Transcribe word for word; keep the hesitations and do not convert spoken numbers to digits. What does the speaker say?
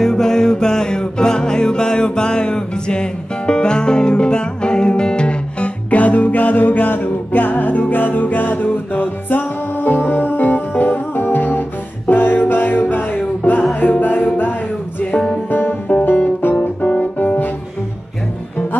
Baju, baju, baju, baju, baju w dzień, baju, baju. Gadu, gadu, gadu, gadu, gadu, gadu nocą. Baju, baju, baju, baju, baju, baju w dzień.